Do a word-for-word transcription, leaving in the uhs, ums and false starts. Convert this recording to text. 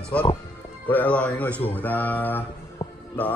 Xuất. Có lẽ do những người chủ người ta đã.